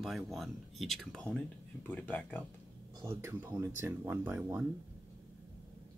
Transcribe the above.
By one each component and boot it back up. Plug components in one by one.